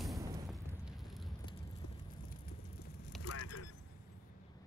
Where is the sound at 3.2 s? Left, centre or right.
Left.